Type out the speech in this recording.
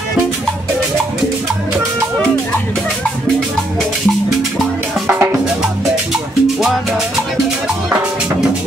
(no speech)